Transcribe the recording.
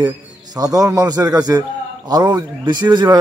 সাধারণ মানুষের কাছে আরও বেশি বেশিভাবে।